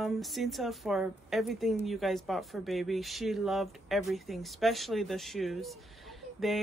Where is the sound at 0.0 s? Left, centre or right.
Centre.